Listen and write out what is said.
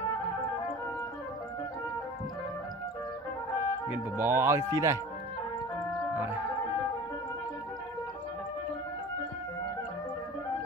មានបបរឲ្យស៊ីដែរអត់ទេ។